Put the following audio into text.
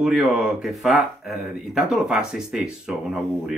Che fa, intanto lo fa a se stesso un augurio.